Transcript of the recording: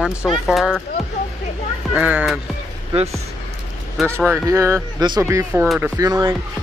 One so far, and this right here, this will be for the funeral.